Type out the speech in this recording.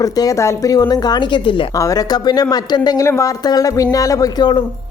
പ്രത്യേക താല്പര്യമൊന്നും കാണിക്കത്തില്ല. അവരൊക്കെ പിന്നെ മറ്റെന്തെങ്കിലും വാർത്തകളുടെ പിന്നാലെ പൊയ്ക്കോളും.